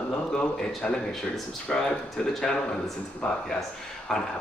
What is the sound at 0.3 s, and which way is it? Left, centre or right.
A man's voice, centre.